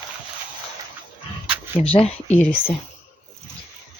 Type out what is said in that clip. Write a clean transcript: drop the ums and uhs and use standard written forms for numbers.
І вже іріси.